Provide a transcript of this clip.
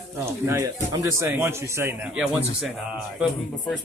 Oh, not yet. I'm just saying. Once you say now. Yeah, once you say now. But first.